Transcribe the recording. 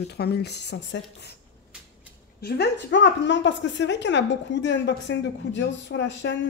Le 3607. Je vais un petit peu rapidement parce que c'est vrai qu'il y en a beaucoup des unboxings de Coodeals sur la chaîne.